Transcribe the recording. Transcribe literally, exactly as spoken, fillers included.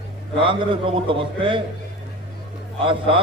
కాంగ్రెస్ ప్రభుత్వం వస్తే ఆ శాఖ.